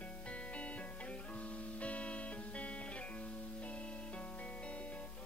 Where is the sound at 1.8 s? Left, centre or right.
Left.